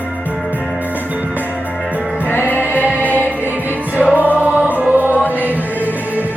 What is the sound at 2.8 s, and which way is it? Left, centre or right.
Music, right.